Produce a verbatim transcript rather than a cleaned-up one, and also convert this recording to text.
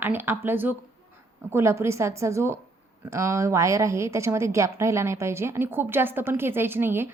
आणि आपला जो कोल्हापुरी साजचा जो वायर आहे त्याच्यामध्ये गॅप राहिला नाही पाहिजे आणि खूप जास्त पण खेचायची नाही आहे.